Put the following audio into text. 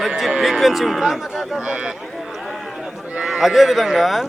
Energy frequency ఉంటుంది. అదేవిధంగా.